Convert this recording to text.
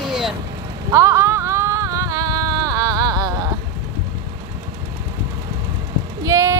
อ๋ออ๋ออ๋ออ๋ออ๋ออ๋อ เย้